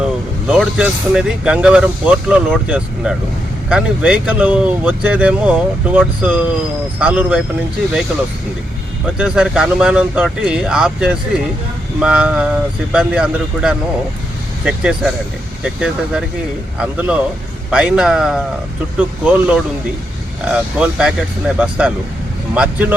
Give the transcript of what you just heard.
Load చేసుకునేది Gangavaram పోర్ట్లో load చేసుకున్నాడు. కానీ వెహికల్ వచ్చేదేమో టువర్డ్స్ సాలూరు వైపు నుంచి వెహికల్ వస్తుంది. వచ్చేసరికి అనుమానంతో ఆఫ్ చేసి మా సిబ్బంది అందరూ కూడాను చెక్ చేశారండి. చెక్ చేసేసరికి అందులో పైన చుట్టూ కోల్ లోడ్ ఉంది, కోల్ ప్యాకెట్స్ ఉన్నాయి, బస్తాలు. మధ్యలో.